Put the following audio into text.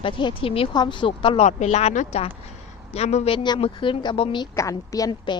ประเทศที่มีความสุขตลอดเวลาเนาะจ้ะ ยามมื้อเว็นยามมื้อคืนก็บ่มีการเปลี่ยนแปลง